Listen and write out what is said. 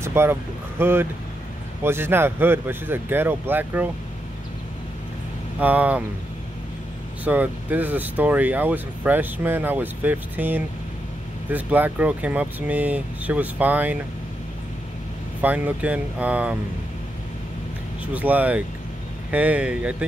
It's about a hood. Well, she's not hood, but she's a ghetto black girl. So this is a story. I was a freshman. I was 15. This black girl came up to me. She was fine, fine looking. She was like, hey, I think